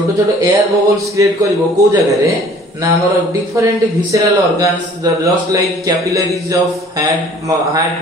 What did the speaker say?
ଛୋଟ ଛୋଟ air bubbles create କରିବ। କୋଉ ଜାଗାରେ ନା ଆମର different visceral organs, just like capillaries of heart.